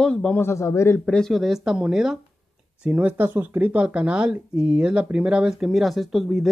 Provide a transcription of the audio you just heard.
Vamos a saber el precio de esta moneda. Si no estás suscrito al canal y es la primera vez que miras estos videos,